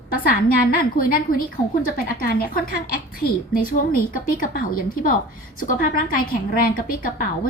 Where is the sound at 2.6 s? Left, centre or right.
Left.